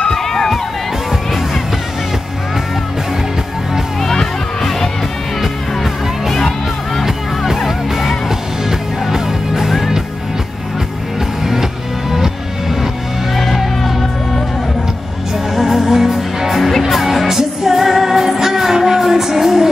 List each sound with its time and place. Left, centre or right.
0.1 s music: centre
4.0 s music: centre
7.5 s music: centre
9.1 s music: centre
13.4 s music: centre
15.5 s music: centre